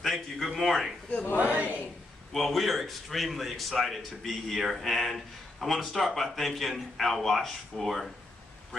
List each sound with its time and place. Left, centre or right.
0.0 s speech: centre
1.3 s speech: right
2.3 s a man's voice: centre